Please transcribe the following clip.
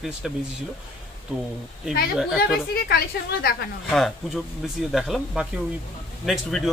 ক্রেজটা বেশি ছিল। তো এই পূজা বেশি কালেকশনগুলো দেখানো। হ্যাঁ, পুজো বেশি দেখালাম, বাকি ওই নেক্সট ভিডিও।